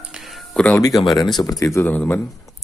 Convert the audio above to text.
Kurang lebih gambarannya seperti itu teman-teman.